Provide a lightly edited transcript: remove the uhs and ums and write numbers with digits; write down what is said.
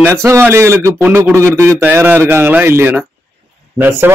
நெசவாளிகளுக்கு பொண்ணு கொடுக்கறதுக்கு தயாரா இருக்காங்களா இல்லையா?